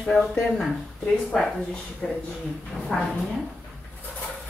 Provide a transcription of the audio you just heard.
Vai alternar 3/4 de xícara de farinha.